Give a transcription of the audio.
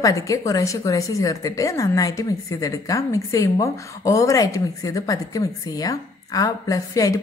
പതുക്കെ കുറേശ്ശെ കുറേശ്ശെ ചേർത്തിട്ട് നന്നായിട്ട് മിക്സ് ചെയ്തെടുക്കാം. മിക്സ് ചെയ്യുമ്പോൾ ഓവറായിട്ട് മിക്സ് ചെയ്ത് പതുക്കെ മിക്സ് ചെയ്യുക. ആ ഫ്ലഫി ആയിട്ട്.